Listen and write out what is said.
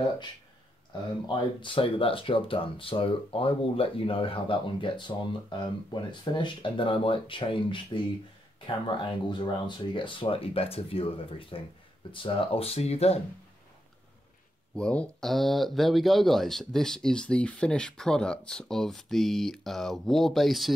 Church. I'd say that that's job done. So I will let you know how that one gets on when it's finished, and then I might change the camera angles around so you get a slightly better view of everything. But I'll see you then. Well, there we go, guys. This is the finished product of the Warbases